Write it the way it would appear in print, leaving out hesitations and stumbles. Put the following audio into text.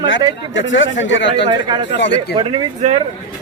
त्याचं संजय राऊतांचं स्वागत केलं. फडणवीस जर.